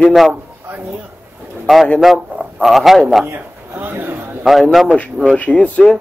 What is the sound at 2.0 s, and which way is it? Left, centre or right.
A man's voice, centre.